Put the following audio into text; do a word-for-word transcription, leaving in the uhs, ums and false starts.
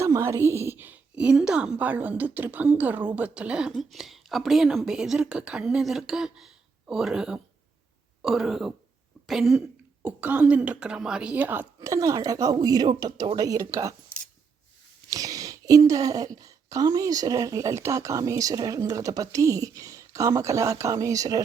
மாதிரி இந்த அம்பாள் வந்து திரிபங்க ரூபத்தில் அப்படியே நம்ம எதிர்க்க கண்ணெதிர்க்க ஒரு ஒரு பெண் உட்கார்ந்துன்னு இருக்கிற மாதிரியே அத்தனை அழகாக உயிரோட்டத்தோடு இருக்கா. இந்த காமேஸ்வரர், லலிதா காமேஸ்வரருங்கிறத பற்றி காமகலா காமேஸ்வரர்.